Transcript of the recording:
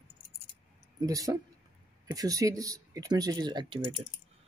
This one, if you see this, it means it is activated.